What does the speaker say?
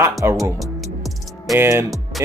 Not a rumor. And